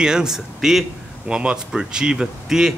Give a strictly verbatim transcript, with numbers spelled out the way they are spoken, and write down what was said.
Criança ter uma moto esportiva, ter.